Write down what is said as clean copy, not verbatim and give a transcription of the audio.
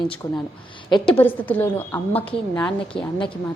నిర్ణయించుకున్నాను. ఎట్టి పరిస్థితుల్లోనూ అమ్మకి, నాన్నకి, అన్నకి మాత్రం.